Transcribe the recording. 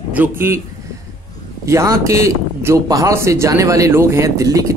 जो कि यहाँ के जो पहाड़ से जाने वाले लोग हैं दिल्ली की।